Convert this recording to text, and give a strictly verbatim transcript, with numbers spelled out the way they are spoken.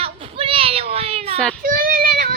సరే.